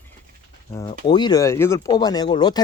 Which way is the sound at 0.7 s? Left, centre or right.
Centre.